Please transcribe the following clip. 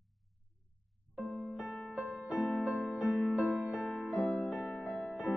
(no speech)